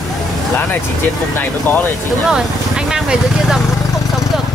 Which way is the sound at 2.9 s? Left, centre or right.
Centre.